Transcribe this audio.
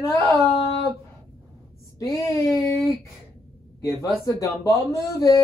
Up! Speak! Give us a Gumball movie!